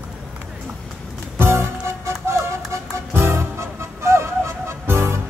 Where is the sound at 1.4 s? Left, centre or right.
Right.